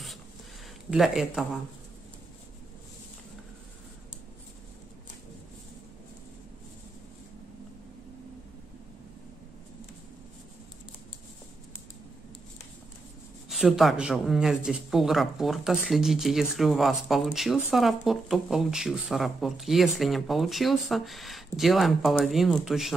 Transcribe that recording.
Для этого все так же у меня здесь пол раппорта. Следите, если у вас получился раппорт, то получился раппорт. Если не получился, делаем половину точно.